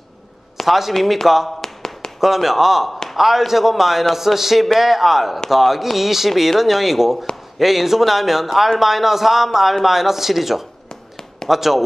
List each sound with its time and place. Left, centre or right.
0.7 s a man's voice: centre
1.6 s tap: left
2.1 s a man's voice: centre